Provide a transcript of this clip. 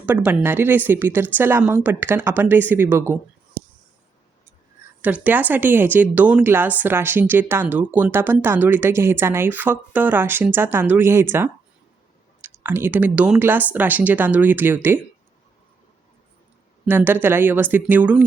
पट बनणारी रेसिपी. तर चला मग पटकन आपण रेसिपी बघू. तर त्यासाठी घ्यायचे 2 ग्लास राशींचे तांदूळ. कोणता पण तांदूळ इथं घ्यायचा नाही, फक्त राशींचा तांदूळ घ्यायचा. आणि इथं मी 2 ग्लास राशींचे तांदूळ घेतले होते. नंतर त्याला व्यवस्थित निवडून.